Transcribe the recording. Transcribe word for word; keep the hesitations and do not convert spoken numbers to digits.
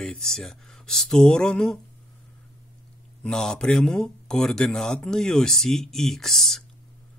В сторону напряму координатної осі Х.